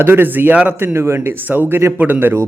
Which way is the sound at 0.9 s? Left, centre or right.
Right.